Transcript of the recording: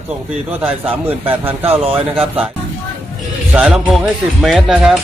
ส่งฟรีทั่วไทย 38,900 นะครับ สายลำโพงให้ 10 เมตรนะครับ